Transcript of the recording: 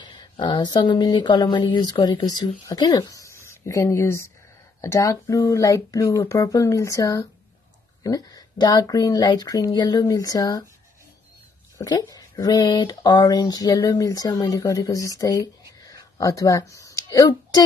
सँग मिल्ने कलर मैले युज गरेको छु, हो किन? You can use dark blue, light blue, purple मिल्छ, हैन? Dark green, light green, yellow मिल्छ। Okay, red, orange, yellow मिल्छ मैले गरेको जस्तै, अथवा एउटै।